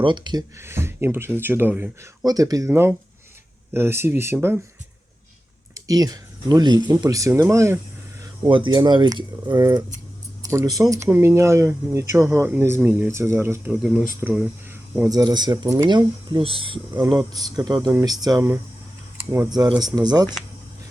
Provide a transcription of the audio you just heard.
Короткі імпульси чи довгі. От я під'єднав C8B, і нулі, імпульсів немає. От я навіть полюсовку міняю, нічого не змінюється. Зараз продемонструю. От зараз я поміняв плюс анод з катодом місцями. От зараз назад.